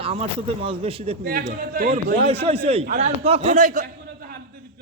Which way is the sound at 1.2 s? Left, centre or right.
Right.